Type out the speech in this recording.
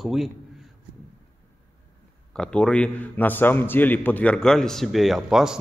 Которые на самом деле подвергали себя и опасности.